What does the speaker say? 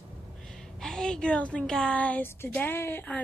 Hey girls and guys, today I'm